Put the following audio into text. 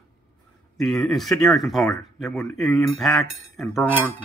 The incendiary component that would impact and burn.